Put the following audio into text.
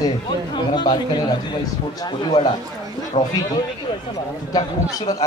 अगर हम बात करें राजू भाई स्पोर्ट्स कोलीवाड़ा ट्रॉफी की, तो क्या खूबसूरत।